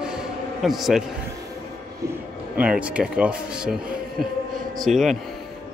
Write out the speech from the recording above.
As I said, an hour to kick off, so yeah, see you then.